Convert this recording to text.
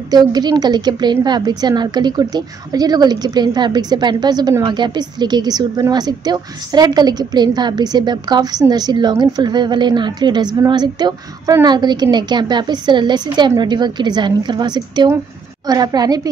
सकते हो। Green colour के प्लेन फैब्रिक से अनारकली कुर्ती और येलो कलर के प्लेन फैब्रिक से पैंट प्लाजो बनवा के आप इस तरीके की सूट बनवा सकते हो। रेड कलर के प्लेन फैब्रिक से भी आप काफ़ी सुंदर सी long and full वाले अनारकली ड्रेस बनवा सकते हो। और अनारकली के नेक यहाँ पे आप इस तरह लेसेस या एम्ब्रॉयडरी वर्क की डिजाइनिंग करवा सकते हो। और आप रानी।